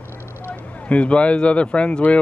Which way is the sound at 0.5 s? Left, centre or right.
Left.